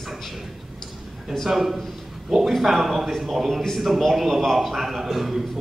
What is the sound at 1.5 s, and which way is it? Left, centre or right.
A man's voice, centre.